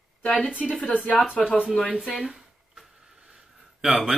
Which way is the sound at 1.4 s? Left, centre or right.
Centre.